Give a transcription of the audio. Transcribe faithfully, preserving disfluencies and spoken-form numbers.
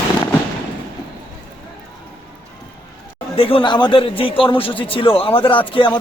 দেখুন, আমাদের যে কর্মসূচি ছিল, আমাদের আজকে আমাদের।